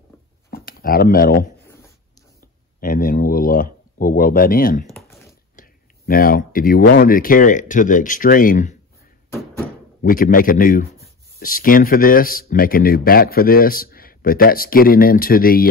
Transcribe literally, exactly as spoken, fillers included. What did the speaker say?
out of metal, and then we'll, uh, we'll weld that in. Now, if you wanted to carry it to the extreme, we could make a new skin for this, make a new back for this, but that's getting into the